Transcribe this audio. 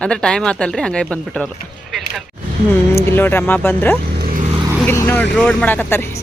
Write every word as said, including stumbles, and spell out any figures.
ಅಂದ್ರೆ ಟೈಮ್ ಆತಲ್ರಿ, ಹಂಗಾಗಿ ಬಂದ್ಬಿಟ್ರು ಅವ್ರು. ಹ್ಞೂ, ಇಲ್ಲಿ ನೋಡ್ರಿ, ಅಮ್ಮ ಬಂದ್ರು. ಇಲ್ಲಿ ನೋಡಿ, ರೋಡ್ ಮಾಡಾಕತ್ತಾರೆ.